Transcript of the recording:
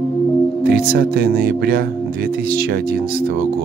30 ноября 2011 года.